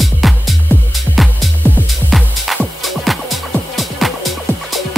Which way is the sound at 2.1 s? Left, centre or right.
Centre.